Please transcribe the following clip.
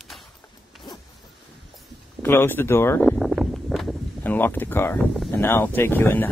Close the door and lock the car. And now I'll take you in the